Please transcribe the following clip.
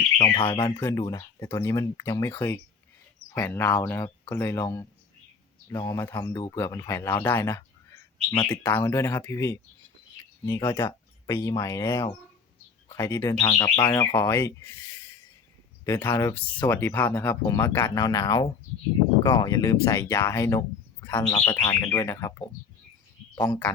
ลองพาไปบ้านเพื่อนดูนะ แต่ตัวนี้มันยังไม่เคย แขวนราวนะครับ ก็เลยลอง เอามาทำดูเผื่อมันแขวนราวได้นะ มาติดตามกันด้วยนะครับพี่ๆ นี่ก็จะปีใหม่แล้ว ใครที่เดินทางกลับบ้านก็ขอให้ เดินทางโดยสวัสดิภาพนะครับ ผมอากาศหนาวๆ ก็อย่าลืมใส่ยาให้นกท่านรับประทานกันด้วยนะครับผม ป้องกัน